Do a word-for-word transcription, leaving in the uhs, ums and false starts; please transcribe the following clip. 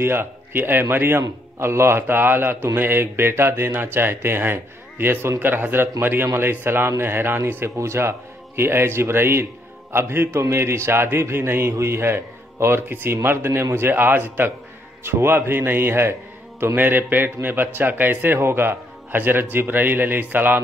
दिया कि ए मरियम, अल्लाह ताला तुम्हें एक बेटा देना चाहते हैं। ये सुनकर हज़रत मरियम अलैहिस्सलाम ने हैरानी से पूछा कि ए जिब्राईल, अभी तो मेरी शादी भी नहीं हुई है और किसी मर्द ने मुझे आज तक छुआ भी नहीं है, तो मेरे पेट में बच्चा कैसे होगा? हज़रत जिब्राईल अलैहिस्सलाम।